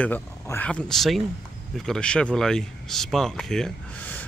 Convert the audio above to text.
That I haven't seen. We've got a Chevrolet Spark here.